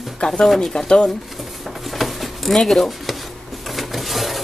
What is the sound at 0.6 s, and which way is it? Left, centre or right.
Speech, centre.